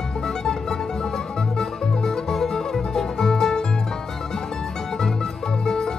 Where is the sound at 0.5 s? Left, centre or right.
Centre.